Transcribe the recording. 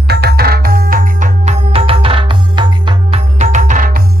(no speech)